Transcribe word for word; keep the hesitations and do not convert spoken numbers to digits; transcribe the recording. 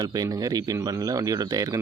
பெயிண்ட்டுங்க, repaint பண்ணல. வண்டியோட tyre.